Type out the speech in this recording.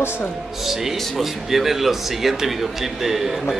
Sí, pues viene el siguiente videoclip de